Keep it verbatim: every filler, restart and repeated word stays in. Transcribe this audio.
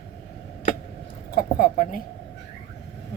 ขอบขอบก่อนนี่